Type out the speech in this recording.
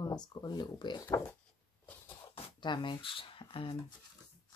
Corner's got a little bit damaged.